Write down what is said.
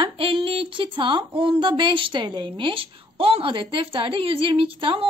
52 tam onda 5 TL'ymiş. 10 adet defterde 122 tam.